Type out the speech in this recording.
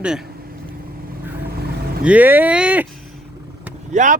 เนี่ย เย้ ยับ